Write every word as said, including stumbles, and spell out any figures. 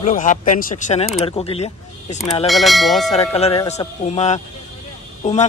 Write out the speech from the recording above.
लोग half pant section है लड़कों के लिए, इसमें अलग अलग बहुत सारा कलर है। और सब पूमा पूमा।